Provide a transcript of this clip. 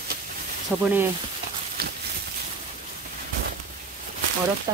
저번에 얼었다.